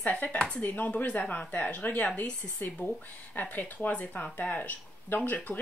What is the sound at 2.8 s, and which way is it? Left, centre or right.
Speech, left.